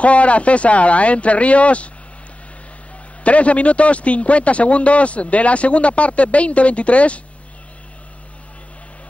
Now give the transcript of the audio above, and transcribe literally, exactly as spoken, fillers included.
Ahora César a Entre Ríos. trece minutos cincuenta segundos de la segunda parte, veinte veintitrés.